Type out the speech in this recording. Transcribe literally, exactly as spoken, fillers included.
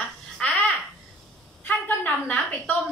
อ่า ท่านก็นำน้ำไปต้ม